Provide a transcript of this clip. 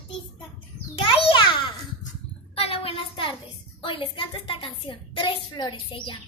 Artista Gaia. Hola, buenas tardes. Hoy les canto esta canción, Tres Flores se llama.